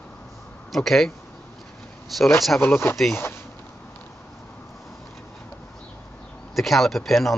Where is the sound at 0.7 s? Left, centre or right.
Centre.